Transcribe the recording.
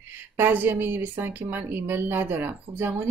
بعضیا می نویسن که من ایمیل ندارم. خب زمانی.